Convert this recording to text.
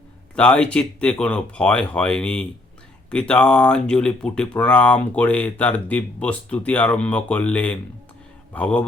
তাই চিত্তে কোনো ভয় হয়নি। কৃতাঞ্জলি পুটে প্রণাম করে তার দিব্য স্তুতি আরম্ভ করলেন।